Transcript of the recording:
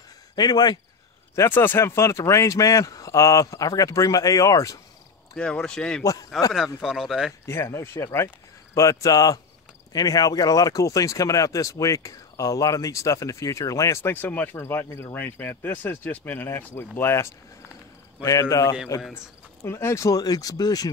Anyway, that's us having fun at the range, man. I forgot to bring my ARs. Yeah, what a shame. What? I've been having fun all day. Yeah, no shit, right? But anyhow, we got a lot of cool things coming out this week. A lot of neat stuff in the future. Lance, thanks so much for inviting me to the range, man. This has just been an absolute blast. And Much better than the game lands. An excellent exhibition.